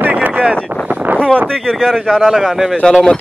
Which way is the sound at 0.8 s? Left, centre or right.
Right.